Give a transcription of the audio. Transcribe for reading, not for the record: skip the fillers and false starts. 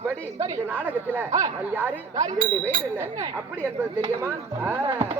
படி இந்த நாடகத்துல நான் யாரு, என்னுடைய பெயர் என்ன அப்படி என்பது தெரியுமா?